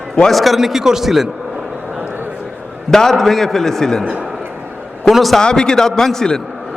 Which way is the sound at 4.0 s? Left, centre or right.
Right.